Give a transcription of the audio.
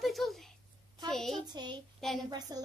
Capital T, Capital T, then the rest of